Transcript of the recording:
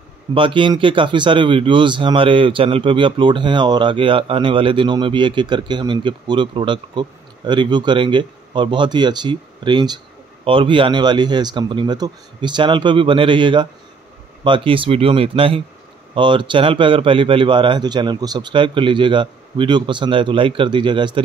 बाकी इनके काफ़ी सारे वीडियोज़ हमारे चैनल पे भी अपलोड हैं और आगे आने वाले दिनों में भी एक एक करके हम इनके पूरे प्रोडक्ट को रिव्यू करेंगे और बहुत ही अच्छी रेंज और भी आने वाली है इस कंपनी में, तो इस चैनल पर भी बने रहिएगा। बाकी इस वीडियो में इतना ही, और चैनल पर अगर पहली पहली बार आए तो चैनल को सब्सक्राइब कर लीजिएगा, वीडियो को पसंद आए तो लाइक कर दीजिएगा। इस तरीके।